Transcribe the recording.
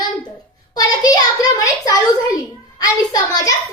नंतर परकीय आक्रमणे चालू झाली आणि समाजात.